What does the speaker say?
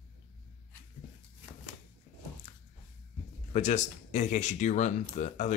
But just in case you do run the other